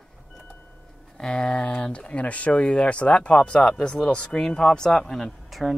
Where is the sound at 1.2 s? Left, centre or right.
Centre.